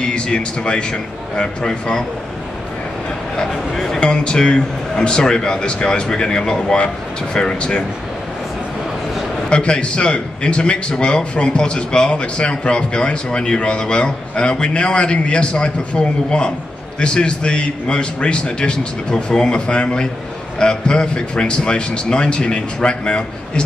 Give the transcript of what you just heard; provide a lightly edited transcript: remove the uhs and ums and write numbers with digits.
Easy installation profile. Moving on to, I'm sorry about this guys, we're getting a lot of wire interference here. Okay, so into Mixer World from Potter's Bar, the Soundcraft guys, who I knew rather well. We're now adding the SI Performer 1. This is the most recent addition to the Performer family. Perfect for installations, 19-inch rack mount. Is